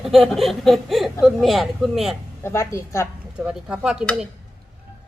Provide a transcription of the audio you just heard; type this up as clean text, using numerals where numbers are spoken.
คุณแม่นี่คุณแม่ สวัสดีครับ สวัสดีครับพ่อกินบ่นี่